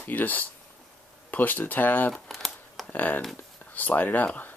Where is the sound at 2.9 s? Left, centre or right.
Left.